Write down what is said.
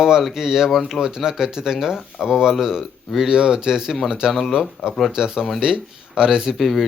వాళ్ళకి ఏ వంటలు వచ్చినా ఖచ్చితంగా అవ్వ వాళ్ళు వీడియో చేసి మన ఛానల్లో అప్లోడ్ చేస్తామండి ఆ రెసిపీ.